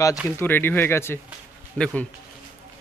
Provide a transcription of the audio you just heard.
কাজ কিন্তু রেডি হয়ে গেছে, দেখুন।